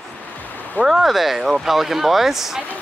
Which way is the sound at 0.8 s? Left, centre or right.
Centre.